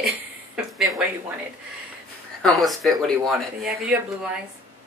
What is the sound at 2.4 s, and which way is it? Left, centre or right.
Speech, centre.